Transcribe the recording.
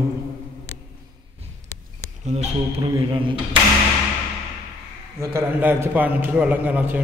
നല്ല സൂപ്പർ വീടാണ്. ഇതൊക്കെ 2018 വെള്ളം കയറാത്ത.